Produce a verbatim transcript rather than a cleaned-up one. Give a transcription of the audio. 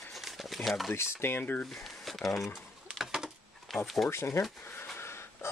You have the standard, um, of course, in here.